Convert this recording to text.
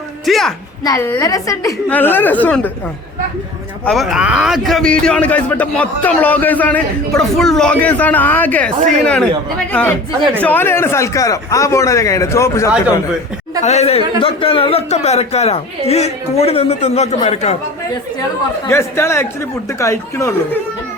ടിയാ. നല്ല രസമുണ്ട്. നല്ല രസമുണ്ട്. അപ്പൊ ആകെ വീഡിയോ ആണ് ഗൈസ്. ഇവിടെ മൊത്തം വ്ളോഗേഴ്സ് ആണ്. ഇവിടെ ഫുൾ വ്ളോഗേഴ്സ് ആണ്. ആകെ സീനാണ്. സോനയാണ് സൽക്കാരം. ആ പോണ ചങ്ങായിടെ ചോപ്പ് ഷർട്ട്. അതായത് ഇതൊക്കെ പെരക്കാരാ. ഈ കൂടി നിന്ന് തിന്നൊക്കെ പെരക്കാർ. ഗസ്റ്റുകൾ ആക്ച്വലി ഫുഡ് കഴിക്കണുള്ളൂ.